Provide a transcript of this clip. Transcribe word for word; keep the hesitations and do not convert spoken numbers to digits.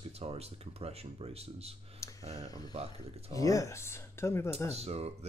Guitar is the compression braces uh, on the back of the guitar. Yes, tell me about that. So.